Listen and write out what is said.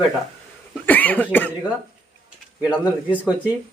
Police station ఎదురుగా వీళ్ళందరినీ తీసుకొచ్చి.